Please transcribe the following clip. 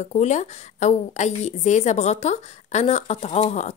كولا أو اي إزازة بغطا، أنا قطعاها.